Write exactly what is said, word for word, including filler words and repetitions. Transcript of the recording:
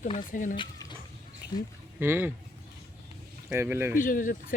না, second hand. হুম, available. কৃষকের।